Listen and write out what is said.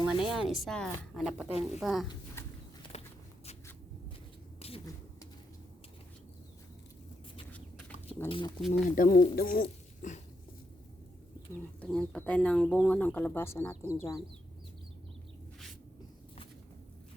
Bunga na yan, isa. Hanap pa tayo ng iba. Tanggalin natin mga damo-damo. Tingnan pa tayo ng bunga ng kalabasa natin dyan.